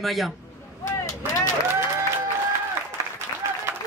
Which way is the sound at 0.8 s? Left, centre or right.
Left.